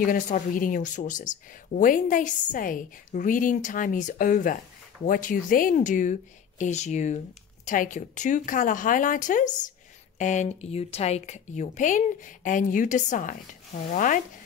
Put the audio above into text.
You're going to start reading your sources. When they say reading time is over, what you then do is you take your two color highlighters and you take your pen and you decide, all right?